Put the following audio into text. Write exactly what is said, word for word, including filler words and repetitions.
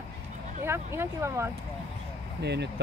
Ihan, ihan kiva maali. Niin, nyt.